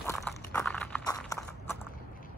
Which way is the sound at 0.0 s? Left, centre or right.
Centre.